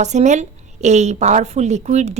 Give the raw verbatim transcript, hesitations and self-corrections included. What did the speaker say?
দশ এমএল এই powerful liquid.